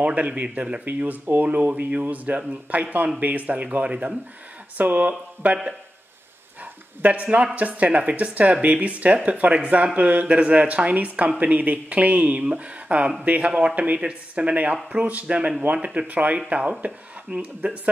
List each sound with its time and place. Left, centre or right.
0.0 s speech: right
1.8 s speech: right
6.6 s dog: right
7.5 s speech: right